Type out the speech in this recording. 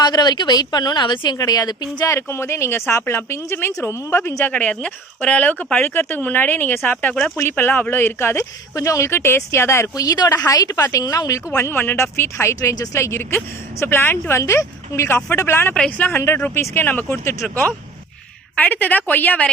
ஆகிற வரைக்கும் வெயிட் பண்ணணும்னு அவசியம் கிடையாது. பிஞ்சாக இருக்கும் போதே நீங்கள் சாப்பிடலாம். பிஞ்சு மீன்ஸ் ரொம்ப பிஞ்சாக கிடையாதுங்க. ஓரளவுக்கு பழுக்கிறதுக்கு முன்னாடியே நீங்கள் சாப்பிட்டா கூட புளிப்பெல்லாம் அவ்வளோ இருக்காது. கொஞ்சம் உங்களுக்கு டேஸ்டியாக தான் இருக்கும். இதோட ஹைட் பார்த்தீங்கன்னா உங்களுக்கு 1-1.5 ஃபீட் ஹைட் ரேஞ்சஸில் இருக்குது. ஸோ பிளான்ட் வந்து உங்களுக்கு அஃபோர்டபுளான ப்ரைஸில் 100 ருபீஸ்க்கே நம்ம கொடுத்துட்ருக்கோம். அடுத்ததாக கொய்யா.